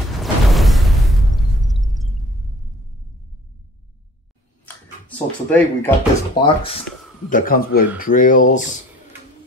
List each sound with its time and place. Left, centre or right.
0.2 s music: centre
5.0 s speech: centre; by 8.6 s left